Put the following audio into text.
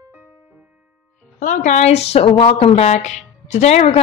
Hello guys, welcome back. Today we're